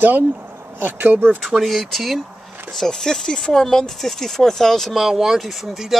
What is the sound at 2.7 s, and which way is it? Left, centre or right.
Speech, centre.